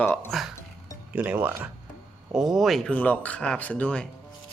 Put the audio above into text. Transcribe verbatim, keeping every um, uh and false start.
ก็ อยู่ไหนวะ โอ้ยเพิ่งลอกคราบซะด้วย